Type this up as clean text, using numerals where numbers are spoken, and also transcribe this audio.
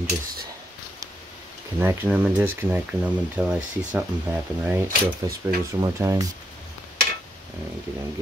Just connecting them and disconnecting them until I see something happen, right? So if I spray this one more time, all right, get in.